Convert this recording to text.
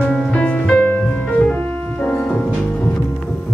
(no speech)